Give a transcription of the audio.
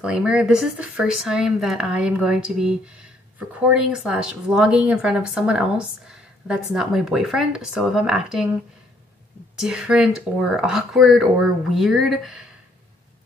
Disclaimer, this is the first time that I am going to be recording slash vlogging in front of someone else that's not my boyfriend. So if I'm acting different or awkward or weird,